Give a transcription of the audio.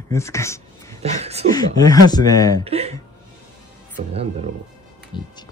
難しい。そうか。出ますね。これなんだろう。 1。